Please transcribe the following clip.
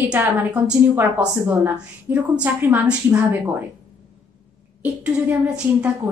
এটা মানে কন্টিনিউ করা পসিবল না। এরকম চাকরি মানুষ কিভাবে করে? একটু যদি আমরা চিন্তা করি।